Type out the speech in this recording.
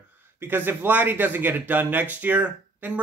Because if Vladdy doesn't get it done next year, then